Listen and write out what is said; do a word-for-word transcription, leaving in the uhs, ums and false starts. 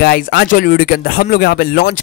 Guys आज वाली video के अंदर हम लोग यहाँ पे लॉन्च।